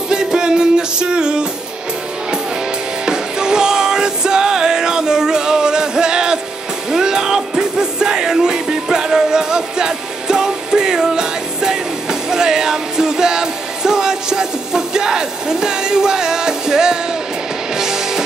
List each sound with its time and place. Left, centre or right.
0.1 s music: centre
3.1 s music: centre